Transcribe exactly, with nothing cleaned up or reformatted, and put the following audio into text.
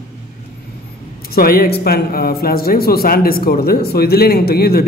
So I expand flash drive. So சாண்டிஸ்கோடது. So இதுலேயே நீங்கள் தெரியும் இது.